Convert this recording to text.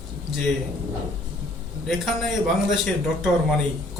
যে এখানে বাংলাদেশের ডক্টর মানে।